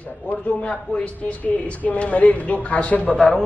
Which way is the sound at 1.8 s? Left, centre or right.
Left.